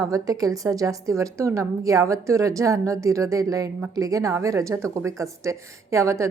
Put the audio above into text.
ಅವತ್ತೇ ಕೆಲಸ ಜಾಸ್ತಿ ಹೊರ್ತು ನಮ್ಗೆ ಯಾವತ್ತೂ ರಜಾ ಅನ್ನೋದು ಇರೋದೇ ಇಲ್ಲ. ಹೆಣ್ಮಕ್ಳಿಗೆ ನಾವೇ ರಜಾ ತೊಗೋಬೇಕಷ್ಟೆ ಯಾವತ್ತಾದ್ರೂ.